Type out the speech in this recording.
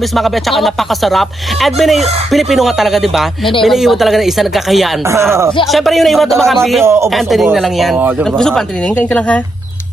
Mga kabi, at saka napakasarap. At may Pilipino nga talaga, di ba? May naiwan talaga na isa, nagkakahiyaan pa. Siyempre yung naiwan to, mga kabi, Antoning na lang yan. Oh, diba? Gusto pa, Antoning? Kain ka lang ha.